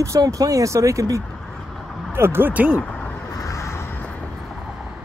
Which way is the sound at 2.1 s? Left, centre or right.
Right.